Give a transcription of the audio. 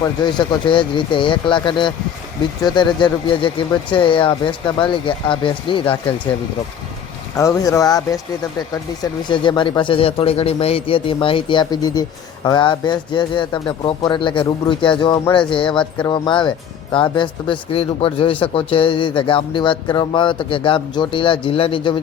પર જોઈ શકો છો એ જ રીતે 1,75,000 રૂપિયા જે કિંમત છે એ આ ભેંસના માલિકે આ ભેંસની રાખેલ છે મિત્રો. હવે મિત્રો, આ ભેંસની તમને કન્ડિશન વિશે જે મારી પાસે જે થોડી ઘણી માહિતી હતી એ માહિતી આપી દીધી. હવે આ ભેંસ જે છે તમને પ્રોપર એટલે કે રૂબરૂ ક્યાં જોવા મળે છે એ વાત કરવામાં આવે તો આ ભેંસ તમે સ્ક્રીન ઉપર જોઈ શકો છો. એ જ રીતે ગામની વાત કરવામાં આવે તો કે ગામ ચોટીલા, જિલ્લાની જો.